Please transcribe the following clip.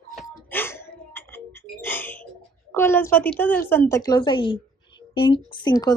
Con las patitas del Santa Claus ahí. En 5.